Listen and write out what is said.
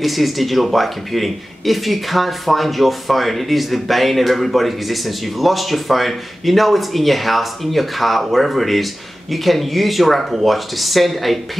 This is Digital Byte Computing. If you can't find your phone, it is the bane of everybody's existence. You've lost your phone, you know it's in your house, in your car, wherever it is. You can use your Apple Watch to send a